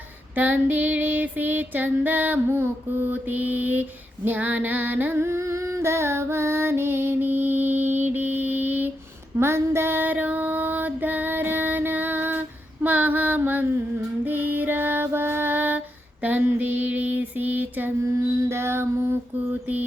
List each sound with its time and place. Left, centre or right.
0.3 s female singing: right
5.2 s music: right
9.4 s female singing: right
18.3 s music: right